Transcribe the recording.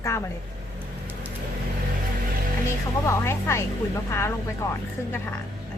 9 เมล็ด อันนี้เขาก็บอกให้ใส่ขุยมะพร้าวลงไปก่อนครึ่งกระถาง